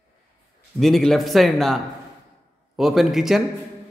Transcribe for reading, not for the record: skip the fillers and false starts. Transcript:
దీనికి లెఫ్ట్ సైడ్న open kitchen.